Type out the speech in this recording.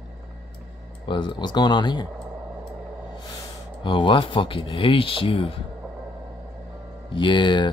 What's going on here? Oh, I fucking hate you. Yeah.